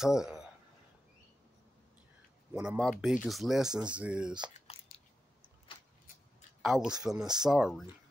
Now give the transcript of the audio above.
Time. One of my biggest lessons is I was feeling sorry.